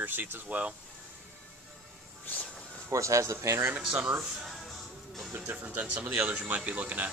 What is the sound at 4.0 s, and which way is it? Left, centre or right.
Speech, right.